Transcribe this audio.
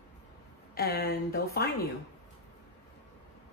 And they'll fine you.